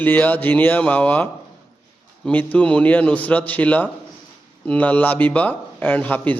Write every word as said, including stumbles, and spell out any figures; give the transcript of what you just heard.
Liya, Jinia, Mawa, Mitu, Munia, Nusrat, Shila, Labiba and Hafiz.